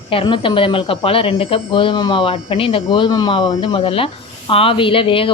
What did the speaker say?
250 ml கப்பால் 2 cup கோதுமை மாவு ஆட் பண்ணி இந்த கோதுமை மாவை வந்து முதல்ல ஆவியில் வேக.